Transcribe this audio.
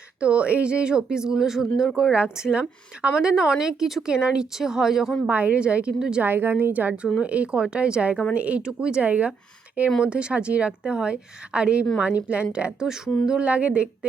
তো এই যে শোপিসগুলো সুন্দর করে রাখছিলাম। আমাদের না অনেক কিছু কেনার ইচ্ছে হয় যখন বাইরে যাই, কিন্তু জায়গা নেই, যার জন্য এই কটাই জায়গা, মানে এইটুকুই জায়গা, এর মধ্যে সাজিয়ে রাখতে হয়। আর এই মানি প্ল্যান্টটা এত সুন্দর লাগে দেখতে।